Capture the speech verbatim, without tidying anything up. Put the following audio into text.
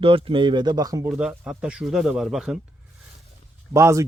Dört meyvede bakın burada, hatta şurada da var bakın. Bazı.